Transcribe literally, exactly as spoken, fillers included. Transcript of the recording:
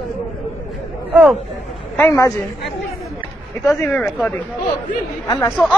Oh, can you imagine? It wasn't even recording. Oh, really? And so.